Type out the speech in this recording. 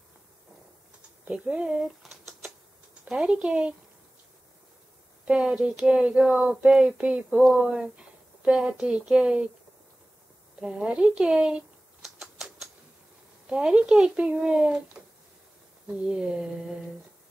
Big Red. Patty cake. Patty cake, oh baby boy. Patty cake. Patty cake. Patty cake, Big Red. Yes.